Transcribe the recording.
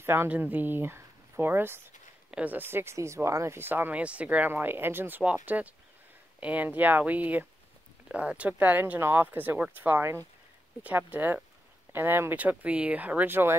Found in the forest. It was a 60s one. If you saw my Instagram, I engine swapped it. And yeah, we took that engine off because it worked fine. We kept it. And then we took the original